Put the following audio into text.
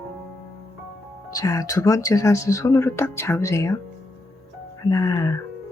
자, 두 번째 사슬 손으로 딱 잡으세요. 하나,